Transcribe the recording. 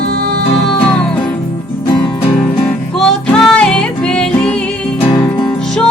কোথায় পেলি?